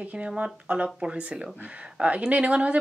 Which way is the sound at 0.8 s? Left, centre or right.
Centre.